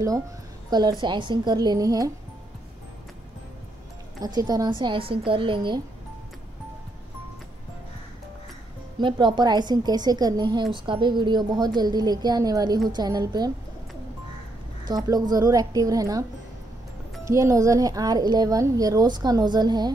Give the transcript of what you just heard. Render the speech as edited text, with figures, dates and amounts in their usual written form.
Yellow colour से icing कर लेनी है। अच्छी तरह से आइसिंग कर लेंगे। मैं प्रॉपर आइसिंग कैसे करनी है उसका भी वीडियो बहुत जल्दी लेके आने वाली हूँ चैनल पे, तो आप लोग ज़रूर एक्टिव रहना। ये नोज़ल है R11, ये रोज़ का नोज़ल है।